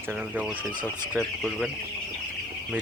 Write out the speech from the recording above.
চ্যানেলটি অবশ্যই সাবস্ক্রাইব করবেন।